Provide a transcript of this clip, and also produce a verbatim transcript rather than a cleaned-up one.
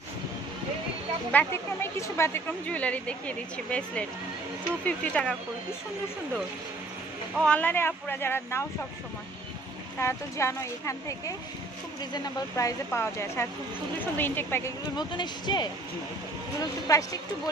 ব্যতিক্রমে কিছু ব্যতিক্রম জুয়েলারি দেখিয়ে দিচ্ছি। Bracelet two fifty টাকা করে, কি সুন্দর সুন্দর। ও অনলাইনে আপুরা যারা নাও সব সময় তারা তো জানো এখান থেকে খুব রিজনেবল প্রাইসে পাওয়া যায়। আর খুব সুন্দর সুন্দর ইনটেক প্যাকেটগুলো নতুন এসেছে, এগুলো একটু প্রাইসটা একটু।